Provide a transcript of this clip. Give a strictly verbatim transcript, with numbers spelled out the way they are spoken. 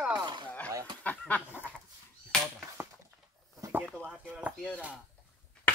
Vaya. Esta otra. Estate quieto, vas a quebrar la piedra.